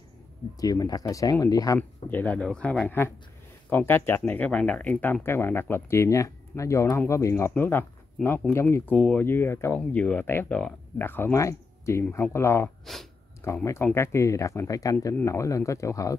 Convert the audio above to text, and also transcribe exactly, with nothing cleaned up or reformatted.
Chiều mình đặt rồi sáng mình đi hâm, vậy là được ha các bạn ha. Con cá chạch này các bạn đặt yên tâm, các bạn đặt lợp chìm nha, nó vô nó không có bị ngộp nước đâu, nó cũng giống như cua với cá bóng dừa tép đồ, đặt thoải mái, chìm không có lo. Còn mấy con cá kia thì đặt mình phải canh cho nó nổi lên có chỗ hở.